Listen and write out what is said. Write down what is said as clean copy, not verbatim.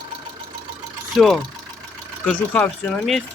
Все, кожуха все на месте.